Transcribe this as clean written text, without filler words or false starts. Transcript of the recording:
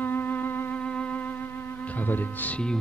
Covered in seaweed.